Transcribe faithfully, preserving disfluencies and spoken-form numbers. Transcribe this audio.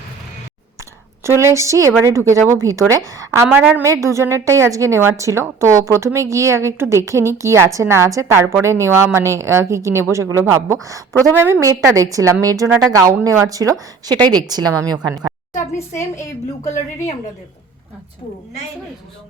চলে এসেছি, এবারে ঢুকে যাব ভিতরে। আমার আর মেয়ের দুজনেরটাই আজকে নেওয়ার ছিল, তো প্রথমে গিয়ে আগে একটু দেখে নিই কী আছে না আছে, তারপরে নেওয়া মানে কী কী নেবো সেগুলো ভাববো। প্রথমে আমি মেয়েরটা দেখছিলাম, মেয়ের জন্য একটা গাউন নেওয়ার ছিল, সেটাই দেখছিলাম আমি ওখানে। আপনি সেম এই ব্লু কালারেরই আমরা দেবো। আচ্ছা। পুরো।